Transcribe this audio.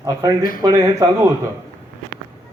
अखंडितपणे हे चालू होतं.